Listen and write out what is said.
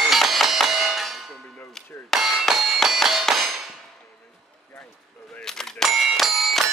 There's gonna be no cherry. You know what I mean? Right. So they agreed that.